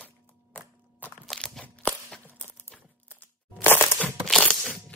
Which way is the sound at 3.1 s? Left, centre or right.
Left.